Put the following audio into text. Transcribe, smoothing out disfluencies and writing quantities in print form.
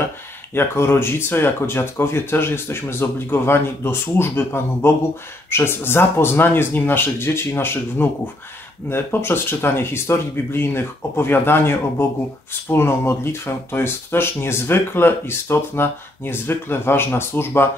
Jako rodzice, jako dziadkowie też jesteśmy zobligowani do służby Panu Bogu przez zapoznanie z Nim naszych dzieci i naszych wnuków. Poprzez czytanie historii biblijnych, opowiadanie o Bogu, wspólną modlitwę, to jest też niezwykle istotna, niezwykle ważna służba.